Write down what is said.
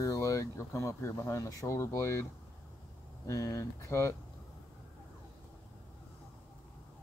Rear leg, you'll come up here behind the shoulder blade and cut.